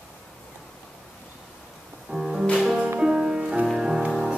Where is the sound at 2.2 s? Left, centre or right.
Centre.